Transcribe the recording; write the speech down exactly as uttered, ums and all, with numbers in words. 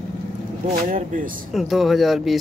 दो हज़ार बीस। दो हज़ार बीस।